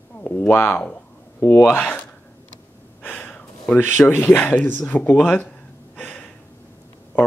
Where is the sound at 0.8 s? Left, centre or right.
Left.